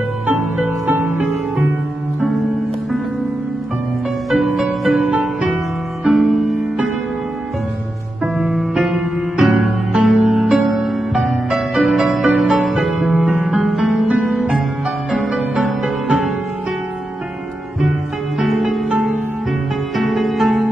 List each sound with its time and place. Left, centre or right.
0.3 s music: right
4.4 s music: centre
8.2 s music: centre
18.4 s music: centre